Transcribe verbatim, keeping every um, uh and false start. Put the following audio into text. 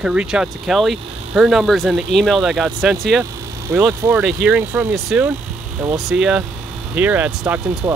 Reach out to Kelly. Her number's in the email that got sent to you. We look forward to hearing from you soon, and we'll see you here at Stockton twelve.